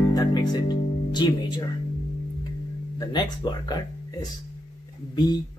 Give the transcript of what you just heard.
That makes it G major. The next bar chord is B